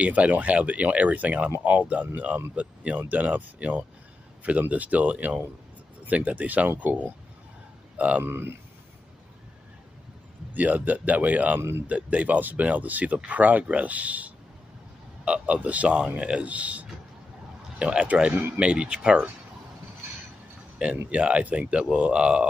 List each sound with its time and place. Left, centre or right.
0.0 s speech: right
8.3 s a man's voice: right
10.5 s speech: right
20.8 s speech: right